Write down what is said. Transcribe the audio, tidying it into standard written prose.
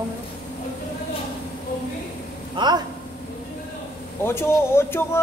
Ha? 8, 8 nga.